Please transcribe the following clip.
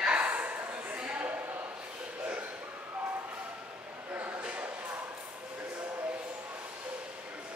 S as in Sam?